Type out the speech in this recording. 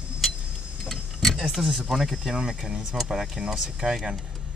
Esto se supone que tiene un mecanismo para que no se caigan.